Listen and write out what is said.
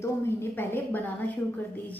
2 महीने पहले बनाना शुरू कर दीजिए।